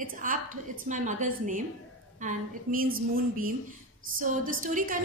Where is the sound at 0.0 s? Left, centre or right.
Right.